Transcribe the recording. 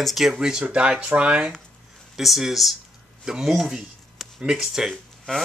Get Rich or Die Tryin'. This is the movie mixtape.